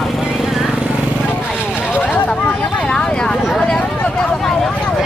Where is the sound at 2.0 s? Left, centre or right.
Left.